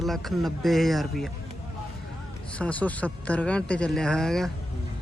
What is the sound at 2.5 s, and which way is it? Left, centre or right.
Speech, centre.